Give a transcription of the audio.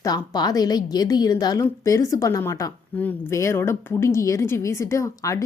தான் பாதையில் எது இருந்தாலும் பெருசு பண்ண மாட்டான். வேரோட புடுங்கி எரிஞ்சு வீசிட்டு.